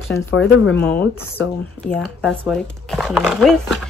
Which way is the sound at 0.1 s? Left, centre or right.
Left.